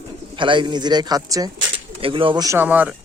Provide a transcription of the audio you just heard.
ফেলাই নিজেরাই খাচ্ছে। এগুলো অবশ্য আমার।